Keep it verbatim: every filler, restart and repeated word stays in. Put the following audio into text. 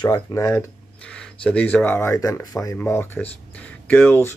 Stripe in the head. So these are our identifying markers. Girls